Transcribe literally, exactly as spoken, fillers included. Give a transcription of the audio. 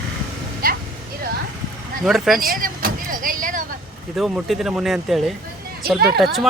ನೋಡಿ ಫ್ರೆಂಡ್ಸ್, ಇದು ಮುಟ್ಟಿದ್ರೆ ಮುನಿ ಅಂತೇಳಿ ಸ್ವಲ್ಪ ಟಚ್.